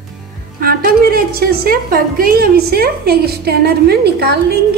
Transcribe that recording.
आटा मेरे अच्छे से पक गई। अब इसे एक स्ट्रेनर में निकाल लेंगे।